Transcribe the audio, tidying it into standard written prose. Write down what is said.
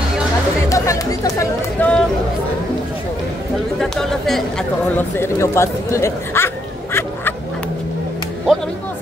Saludito, saludito, saludito. Saludito a todos los Sergio Basile. Hola amigos.